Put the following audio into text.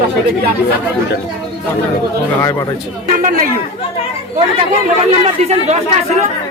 High পাঠাইছি। Number নাই। ওই দেখো, মোবাইল নাম্বার দিয়েছেন, 10টা ছিল।